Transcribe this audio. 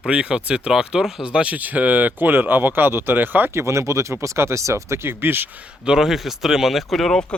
Приїхав цей трактор, значить, колір авокадо хакі, вони будуть випускатися в таких більш дорогих і стриманих кольоровках.